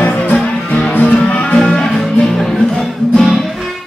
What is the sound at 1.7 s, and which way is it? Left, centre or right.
Music, centre.